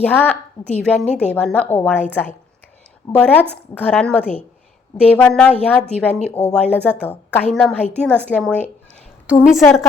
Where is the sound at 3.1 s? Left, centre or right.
Centre.